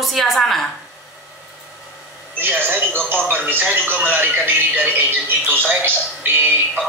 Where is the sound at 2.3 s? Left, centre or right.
Right.